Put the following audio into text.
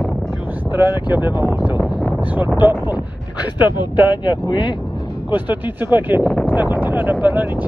Più strana che abbiamo avuto. Sul toppo di questa montagna qui, questo tizio qua che sta continuando a parlare in